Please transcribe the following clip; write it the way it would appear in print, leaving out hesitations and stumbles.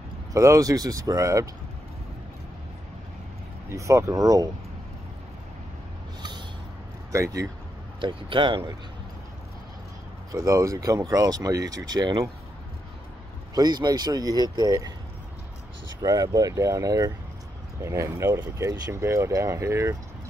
For those who subscribed, you fucking rule. Thank you. Thank you kindly. For those who come across my YouTube channel, please make sure you hit that subscribe button down there and that notification bell down here.